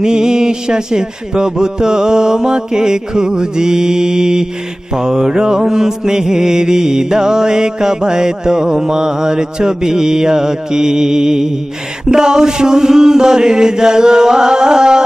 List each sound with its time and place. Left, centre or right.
0.0 s mantra: centre